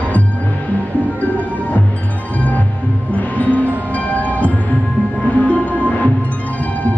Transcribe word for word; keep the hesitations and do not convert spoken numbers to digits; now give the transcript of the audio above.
(no speech)